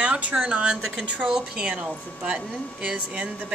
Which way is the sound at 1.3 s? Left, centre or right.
Centre.